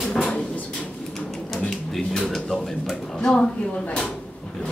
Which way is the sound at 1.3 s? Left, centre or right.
Centre.